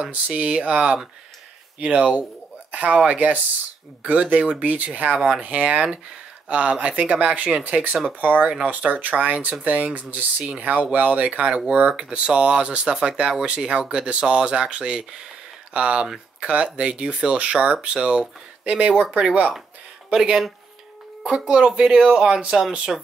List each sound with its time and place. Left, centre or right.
0.1 s speech: right
12.0 s a man's voice: right
21.8 s a man's voice: centre